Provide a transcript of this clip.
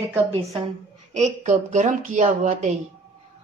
1 cup बेसन, 1 cup गरम किया हुआ दही।